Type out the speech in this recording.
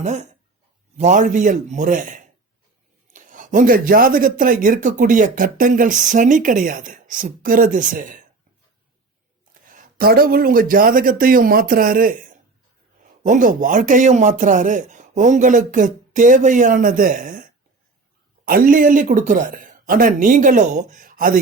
வாழ்வியல் முறை. உங்க ஜாதகத்துல இருக்கக்கூடிய கட்டங்கள் சனி கிடையாது, சுக்கிர திசை. கடவுள் உங்க ஜாதகத்தையும் மாத்துறாரு, உங்க வாழ்க்கையும் மாத்துறாரு, உங்களுக்கு தேவையானதை அள்ளி அள்ளி கொடுக்கிறாரு. ஆனா நீங்களோ அது